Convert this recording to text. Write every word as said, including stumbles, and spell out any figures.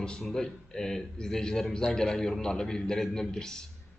Konusunda e, izleyicilerimizden gelen yorumlarla bilgiler edinebiliriz.